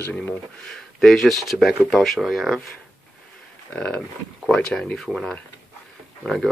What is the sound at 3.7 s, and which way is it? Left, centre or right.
Speech, centre.